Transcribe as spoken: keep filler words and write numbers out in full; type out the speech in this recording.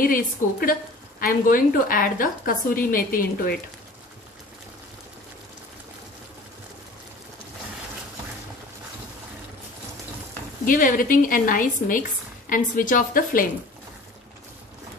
Is cooked. I am going to add the kasuri methi into it. Give everything a nice mix and switch off the flame.